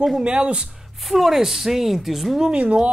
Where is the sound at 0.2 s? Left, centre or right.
Right.